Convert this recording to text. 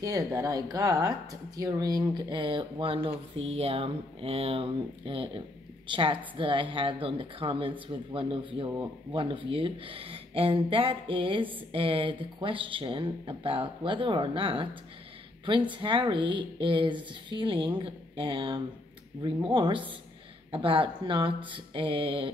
That I got during one of the chats that I had on the comments with one of you, and that is the question about whether or not Prince Harry is feeling remorse about not